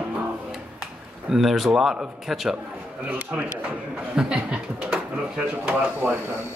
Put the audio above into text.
And there's a lot of ketchup. And there's a ton of ketchup. Enough ketchup to last a lifetime.